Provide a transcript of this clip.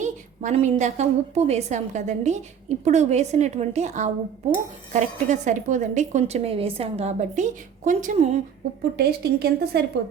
మనం ఇందాక ఉప్పు వేసాం కదండి, ఇప్పుడు వేసినటువంటి ఆ ఉప్పు కరెక్ట్గా సరిపోదండి, కొంచెమే వేసాం కాబట్టి కొంచెము ఉప్పు టేస్ట్ ఇంకెంత సరిపోతుంది.